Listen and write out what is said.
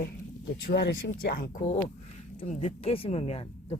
이렇게 주화를 심지 않고 좀 늦게 심으면 또.